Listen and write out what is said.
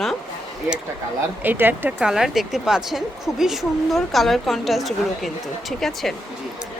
এই একটা কালার। এটা একটা কালার দেখতে পাচ্ছেন, খুবই সুন্দর কালার কন্ট্রাস্টগুলো কিন্তু, ঠিক আছে? জি।